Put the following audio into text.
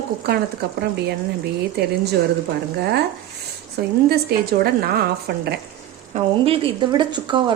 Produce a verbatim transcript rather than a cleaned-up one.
Cook ஆனதுக்கப்புறம் இப்படி எண்ணெய் அப்படியே தெளிஞ்சு வருது பாருங்கள். ஸோ இந்த ஸ்டேஜோட நான் ஆஃப் பண்ணுறேன். உங்களுக்கு இதை விட சுக்கா.